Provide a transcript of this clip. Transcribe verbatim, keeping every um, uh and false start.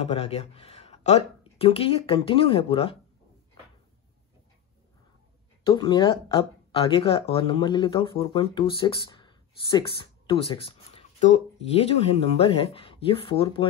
पर आ गया। और क्योंकि ये कंटिन्यू है पूरा, तो मेरा अब आगे का और नंबर ले लेता हूँ four point two six six two six. तो ये जो है नंबर है ये फोर।